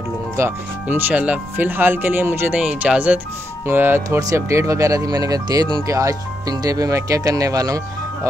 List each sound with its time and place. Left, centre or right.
0.4 s speech: right
0.8 s speech: right
2.6 s speech: centre
3.6 s speech: right
4.2 s speech: right